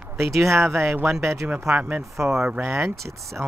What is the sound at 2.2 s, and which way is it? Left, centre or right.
Speech, right.